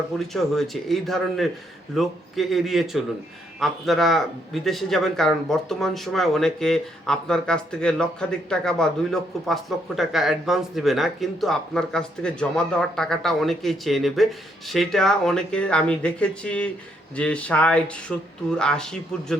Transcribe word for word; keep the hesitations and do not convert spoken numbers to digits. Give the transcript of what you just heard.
পরিচয় হয়েছে, এই ধরনের লোককে এড়িয়ে চলুন। আপনারা বিদেশে যাবেন, কারণ বর্তমান সময় অনেকে আপনার কাছ থেকে লক্ষাধিক টাকা বা দুই লক্ষ পাঁচ লক্ষ টাকা অ্যাডভান্স নেবে না, কিন্তু আপনার কাছ থেকে জমা দেওয়ার টাকাটা অনেকেই চেয়ে নেবে। সেটা অনেকে আমি দেখেছি যে ষাট সত্তর আশি পর্যন্ত।